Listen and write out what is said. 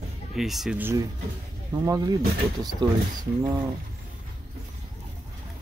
ACG. Ну, могли бы тут устроить, но.